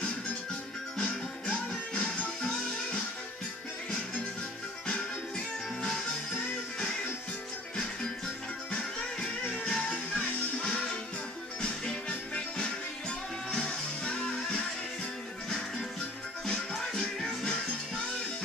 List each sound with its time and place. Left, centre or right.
0.9 s music: centre
9.2 s music: centre
9.8 s music: left
16.9 s music: centre